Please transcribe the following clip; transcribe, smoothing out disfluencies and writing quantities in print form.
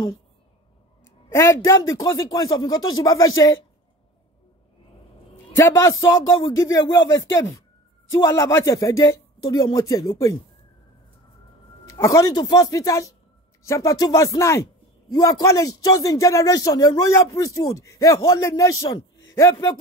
Ẹ damn the consequence of nǹkan tó ṣùgbọ́n fẹ́ ṣe. Tẹ́ bá sọ, God will give you a way of escape. Tí wàhálà bá tiẹ̀ fẹ́ dé, torí ọmọ tiẹ̀ ló pè yín. According to 1 Peter chapter 2 verse 9, you are called a chosen generation, a royal priesthood, a holy nation, a.